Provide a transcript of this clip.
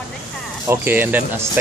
Okay, and then a